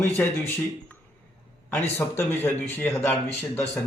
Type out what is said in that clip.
नवमीच्या दिवशी आणि सप्तमीच्या दिवशी हदाड विशेष दर्शन.